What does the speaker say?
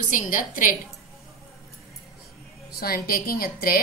Using the thread. So I am taking a thread.